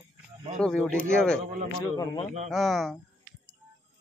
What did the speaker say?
ছবি উঠে কি হবে? হ্যাঁ।